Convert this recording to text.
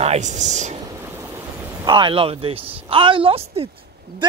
Nice. I love this. I lost it.